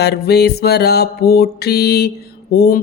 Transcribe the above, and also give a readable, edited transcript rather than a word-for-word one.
சர்வேஸ்வரா போற்றி. ஓம்.